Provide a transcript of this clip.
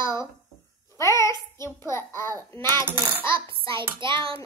So first you put a magnet upside down.